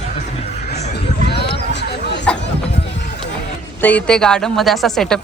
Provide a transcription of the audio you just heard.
तर इथे गार्डन मध्ये असा सेटअप.